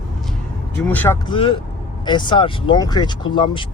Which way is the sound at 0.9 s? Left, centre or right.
Centre.